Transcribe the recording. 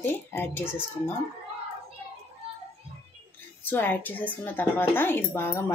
Add చేసేసుకుందాం. So add చేసేసుకున్న తర్వాత ఇది బాగా